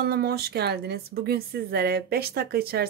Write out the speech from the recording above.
Kanalıma hoş geldiniz. Bugün sizlere 5 dakika içerisinde